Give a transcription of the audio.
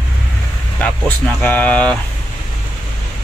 Tapos naka